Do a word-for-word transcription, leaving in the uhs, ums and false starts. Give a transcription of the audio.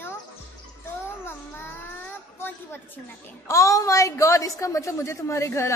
तो मम्मा पोंती बहुत अच्छी बनाते हैं। ओह my God, इसका मतलब मुझे तुम्हारे घर।